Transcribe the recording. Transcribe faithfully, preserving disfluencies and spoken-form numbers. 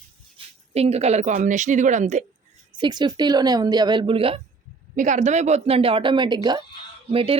Pink colour combination. ఇది కూడా అంతే, సిక్స్ ఫిఫ్టీలోనే ఉంది అవైలబుల్గా. మీకు అర్థమైపోతుందండి ఆటోమేటిక్గా మెటీరియల్.